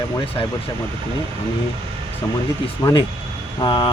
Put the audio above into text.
त्यामुळे सायबरच्या मदतीने आम्ही संबंधित इसमाने.